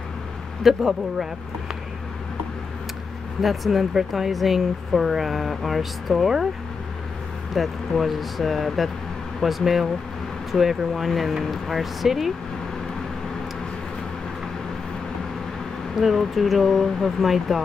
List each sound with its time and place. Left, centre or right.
0.7 s speech: centre
3.4 s speech: centre
7.5 s speech: centre
16.0 s speech: centre